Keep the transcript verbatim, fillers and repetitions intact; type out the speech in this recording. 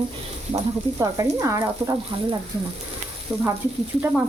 বাঁধাকপির তরকারি না আর অতটা ভালো লাগছে না, তো ভাবছি কিছুটা।